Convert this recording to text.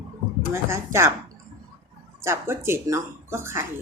เห็นไหมคะจับก็7เนาะก็ไข่